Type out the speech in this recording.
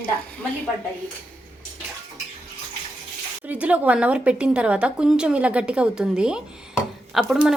మళ్ళీ పడ్డాయి. ఫ్రిడ్జ్లో ఒక 1 అవర్ పెట్టిన తర్వాత కొంచెం ఇలా గట్టిగా అవుతుంది. అప్పుడు మనం